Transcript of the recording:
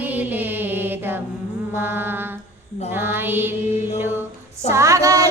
లేదమ్మా నా ఇల్లు.